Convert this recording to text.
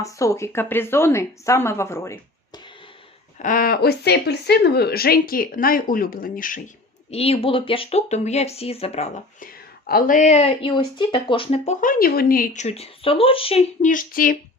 Соки капризони саме в Аврорі. Ось цей апельсиновий Женьки найулюбленіший. Їх було 5 штук, тому я всі забрала. Але і ось ці також непогані, вони чуть солодші, ніж ці.